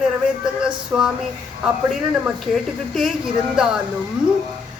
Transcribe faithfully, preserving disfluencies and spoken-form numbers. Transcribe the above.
நிறைவேற்றுங்க சுவாமி அப்படின்னு நம்ம கேட்டுக்கிட்டே இருந்தாலும்.